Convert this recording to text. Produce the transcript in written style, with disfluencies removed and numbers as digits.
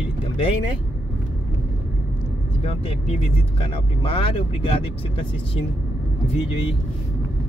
Também, né? Se tiver um tempinho, visita o canal Primário. Obrigado aí por você estar assistindo o vídeo aí.